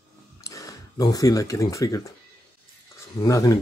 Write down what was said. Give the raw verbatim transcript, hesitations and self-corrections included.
Don't feel like getting triggered. Nothing.